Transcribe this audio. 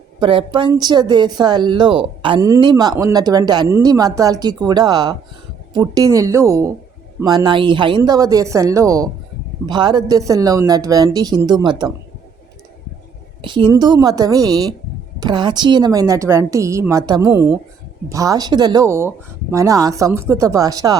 ప్రపంచ దేశాల్లో ఉన్నటువంటి అన్ని మతాలకి కూడా పుట్టినిల్లు మన ఈ హైందవ దేశంలో, భారతదేశంలో ఉన్నటువంటి హిందూ మతం. హిందూ మతమే ప్రాచీనమైనటువంటి మతము. భాషలలో మన సంస్కృత భాష.